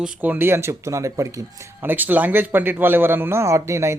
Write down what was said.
చూసుకోండి అని చెప్తున్నాను ఎప్పటికీ. నెక్స్ట్ లాంగ్వేజ్ పండిట్ వాళ్ళు ఎవరైనా ఉన్నా వాటిని 9th.